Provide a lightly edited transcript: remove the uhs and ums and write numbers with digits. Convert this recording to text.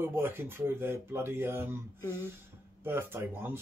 We're working through their bloody birthday ones.